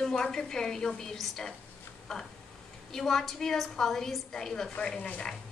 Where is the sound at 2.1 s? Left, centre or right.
Centre.